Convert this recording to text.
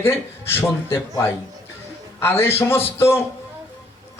শুনতে পাই। আর এই সমস্ত।